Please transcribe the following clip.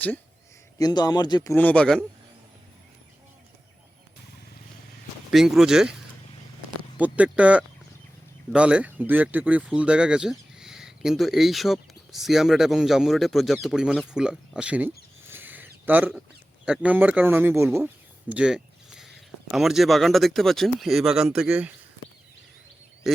কিন্তু আমার যে পুরনো বাগান পিঙ্ক রোজে প্রত্যেকটা ডালে দুই একটি করে ফুল দেখা গেছে, কিন্তু এই সব সিয়াম রেড এবং জাম্বু রেডে পর্যাপ্ত পরিমাণে ফুল আসেনি। তার এক নম্বর কারণ আমি বলবো যে আমার যে বাগানটা দেখতে পাচ্ছেন, এই বাগান থেকে।